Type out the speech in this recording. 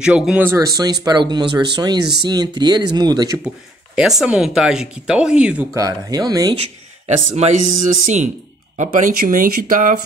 De algumas versões para algumas versões, assim, entre eles muda. Tipo, essa montagem aqui tá horrível, cara. Realmente, mas assim, aparentemente tá.